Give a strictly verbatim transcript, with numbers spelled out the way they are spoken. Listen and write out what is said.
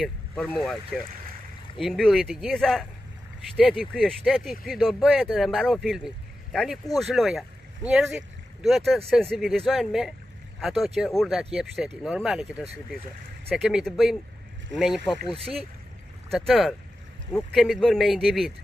Për mua që i mbylli të gjitha, shteti ky është shteti, ky do bëhet edhe mbaron filmi. Tani ku është loja? Njerëzit duhet të sensibilizohen me ato që urdhrat që jep shteti. Normale që të sensibilizohen, se kemi të bëjmë me një popullsi të tërë, nuk kemi të bëjmë me individ.